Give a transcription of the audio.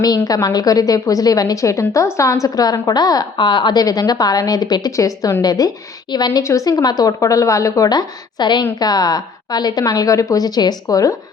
ఇంకా మంగళగౌరి దేవి పూజలు ఇవన్నీ చేయడంతో శ్రావణ శుక్రవారం కూడా అదే విధంగా పాలనేది పెట్టి చేస్తూ ఉండేది. ఇవన్నీ చూసి ఇంకా మా తోటికోడలు వాళ్ళు కూడా సరే ఇంకా వాళ్ళైతే మంగళగౌరి పూజ చేసుకోరు.